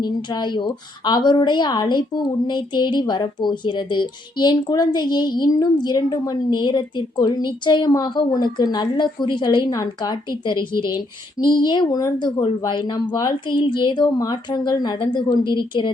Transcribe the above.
நின்றாயோ அவருடைய அழைப்பு உன்னை தேடி வரப்போகிறது. என் குழந்தையே, இன்னும் 2 மணி நேரத்திற்குள் நிச்சயமாக உனக்கு நல்ல குறிகளை நான் காட்டித் தருகிறேன். நீயே உணர்ந்து கொள்வாய், நம் வாழ்க்கையில் ஏதோ மாற்றங்கள் நடந்து கொண்டிருக்கிறது.